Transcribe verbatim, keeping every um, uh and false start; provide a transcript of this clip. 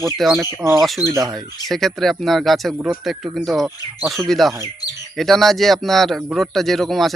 করতে অনেক অসুবিধা হয়। সেক্ষেত্রে আপনার গাছের গ্রোথটা একটু কিন্তু অসুবিধা হয়। এটা না যে আপনার গ্রোথটা যেরকম আছে।